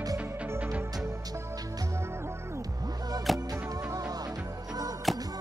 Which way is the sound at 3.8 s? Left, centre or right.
Right.